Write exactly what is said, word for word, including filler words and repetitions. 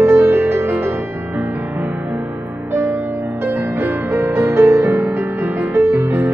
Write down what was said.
(no speech)